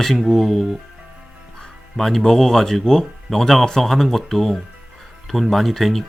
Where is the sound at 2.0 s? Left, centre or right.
Centre.